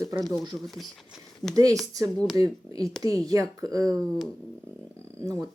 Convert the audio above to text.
Продовжуватись. Десь це буде йти як ну, от,